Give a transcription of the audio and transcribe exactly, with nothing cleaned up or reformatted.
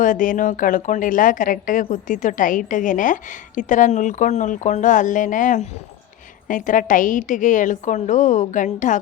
ಅದೇನು ಕಳ್ಕೊಂಡಿಲ್ಲ, ಕರೆಕ್ಟಾಗಿ ಕೂತಿತ್ತು ಟೈಟಾಗೇ. ಈ ಥರ ನುಲ್ಕೊಂಡು ನುಲ್ಕೊಂಡು ಅಲ್ಲೇ ಈ ಥರ ಟೈಟಿಗೆ ಎಳ್ಕೊಂಡು ಗಂಟು.